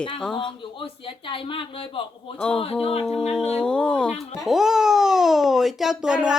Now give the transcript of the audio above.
นั่งมองอยู่โอ้เสียใจมากเลยบอกโอ้โหช่อยอดทั้งนั้นเลยโอ้ยนั่ง โอ้ยเจ้าตัวน้อย